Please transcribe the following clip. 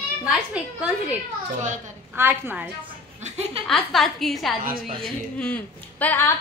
मार्च में कौन सी डेट? 14 तारीख। 8 मार्च, आस पास की शादी हुई है। पर आप।